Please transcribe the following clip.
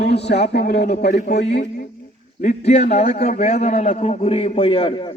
శాపములోను పడిపోయి నిత్య నరక వేదనలకు గురైపోయాడు.